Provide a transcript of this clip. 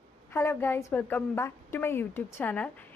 Hello guys, welcome back to my YouTube channel.